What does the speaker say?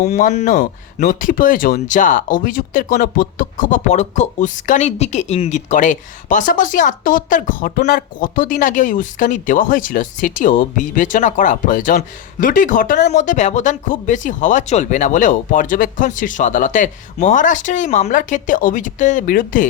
প্রামাণ্য নথি প্রয়োজন যা অভিযুক্তের কোনো প্রত্যক্ষ বা পরোক্ষ উস্কানির দিকে ইঙ্গিত করে। পাশাপাশি আত্মহত্যার ঘটনার কতদিন আগে ওই উস্কানি দেওয়া হয়েছিল সেটিও বিবেচনা করা প্রয়োজন। দুটি ঘটনার মধ্যে ব্যবধান খুব বেশি হওয়া চলবে না বলেও পর্যবেক্ষণ শীর্ষ আদালতের। মহারাষ্ট্রের এই মামলার ক্ষেত্রে অভিযুক্তদের বিরুদ্ধে